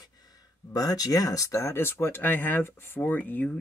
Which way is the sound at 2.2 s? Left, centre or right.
Left.